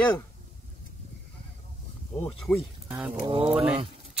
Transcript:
យើងអូឈ្ងុយ បងប្អូននេះ។